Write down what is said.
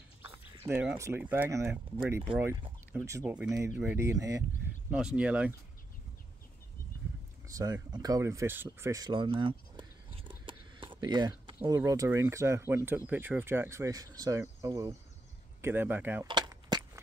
They're absolutely banging, they're really bright, which is what we need really in here. Nice and yellow. So I'm covered in fish slime now. But yeah, all the rods are in because I went and took a picture of Jack's fish, so I will get them back out.